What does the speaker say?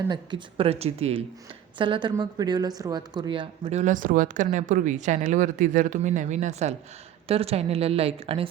नक्कीच प्रचिती येईल. चला तर मग व्हिडिओला सुरुवात करूया. व्हिडिओला सुरुवात करण्यापूर्वी चॅनलवरती जर तुम्ही नवीन असाल तर चॅनलला लाईक आणि